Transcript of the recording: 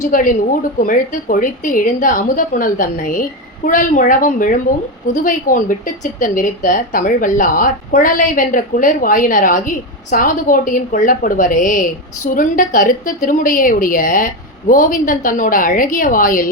களின் ஊடு குமிழ்த்து கொழித்து இழிந்த அமுத புனல் தன்னை குழல் முழவம் விழும்பும் புதுவைகோன் விட்டுச் சித்தன் விரித்த தமிழ் வல்லார் குழலை வென்ற குளிர் வாயினராகி சாதுகோட்டியின் கொல்லப்படுவரே. சுருண்ட கருத்த திருமுடியுடைய கோவிந்தன் தன்னோட அழகிய வாயில்.